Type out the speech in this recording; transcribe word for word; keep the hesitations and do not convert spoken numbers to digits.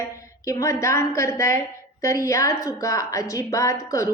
किंवा दान करताय, तर या चुका अजिबात करू.